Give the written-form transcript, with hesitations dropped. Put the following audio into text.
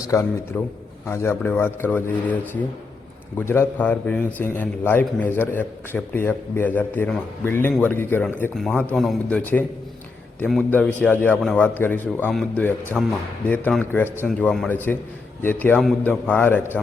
નમસ્કાર મિત્રો, આજે આપણે વાત કરવા જઈ રહ્યા છીએ Gujarat Fire Prevention and Life Measure Act Safety Act 2013માં building વર્ગીકરણ એક મહત્ત્વનો મુદ્દો છે. તે મુદ્દા વિશે આજે આપણે વાત કરીશું. આ મુદ્દો એક્ઝામમાં બે ત્રણ ક્વેશ્ચન જોવા મળે છે, જેથી આ મુદ્દો ફાયર એક્ઝામ.